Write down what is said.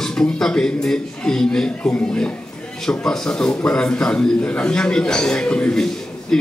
Spuntapenne in comune. Ci ho passato 40 anni della mia vita e eccomi qui.